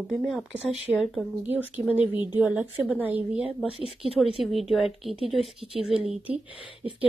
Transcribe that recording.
भी मैं आपके साथ शेयर करूँगी, उसकी मैंने वीडियो अलग से बनाई हुई है, बस इसकी थोड़ी सी वीडियो ऐड की थी जो इसकी चीज़ें ली थी। इसके।